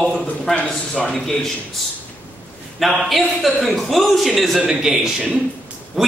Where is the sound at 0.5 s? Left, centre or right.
Centre.